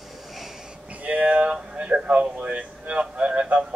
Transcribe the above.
Yeah, I should probably. No, I thought.